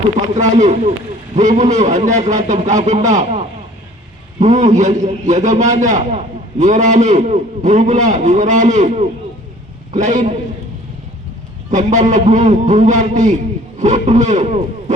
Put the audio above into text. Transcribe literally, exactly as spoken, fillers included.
పత్రాలు, భూములు అన్యాక్రాంతం కాకుండా భూ యజమాన్య వివరాలు, భూముల వివరాలు, క్లెయిమ్ నంబర్ల భూ భూభారతి కోర్టులో.